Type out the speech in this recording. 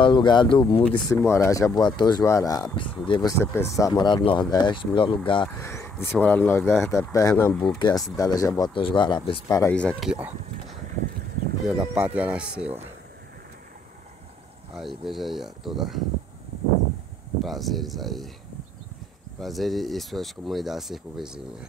Lugar do mundo de se morar, Jaboatão Guararapes. De você pensar morar no Nordeste, o melhor lugar de se morar no Nordeste é Pernambuco, é a cidade de Jaboatão Guararapes, esse paraíso aqui, ó. Aqui onde a pátria nasceu, ó. Aí, veja aí, ó, toda prazeres aí. Prazeres e suas comunidades circunvizinhas.